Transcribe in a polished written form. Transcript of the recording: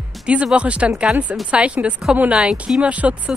Diese Woche stand ganz im Zeichen des kommunalen Klimaschutzes.